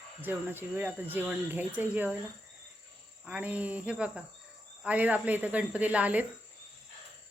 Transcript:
जेवणाची वेळ, आता जेवण घ्यायचं आहे जेवायला. आणि हे बघा, आलेत आपल्या इथं गणपतीला आलेत.